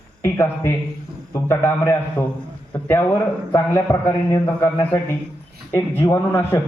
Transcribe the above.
टीक असते, तुमचा डांबरे असतो, तर त्यावर चांगल्या प्रकारे नियंत्रण करण्यासाठी एक जीवाणूनाशक.